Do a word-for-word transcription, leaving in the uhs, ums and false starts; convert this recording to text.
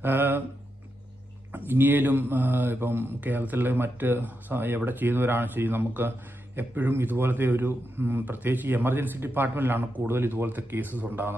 ഇനിയേലും ഇപ്പം കേരളത്തിലെ മറ്റ് എവിടെ ചെയ്യുന്നവരാണ് ശരി, നമുക്ക് എപ്പോഴും ഇതുപോലത്തെ ഒരു, പ്രത്യേകിച്ച് എമർജൻസി ഡിപ്പാർട്ട്മെൻറ്റിലാണ് കൂടുതൽ ഇതുപോലത്തെ കേസസ് ഉണ്ടാകുന്നത്.